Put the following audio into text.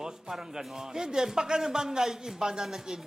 Parang ganon. Hindi, baka naman nga yung iba na nag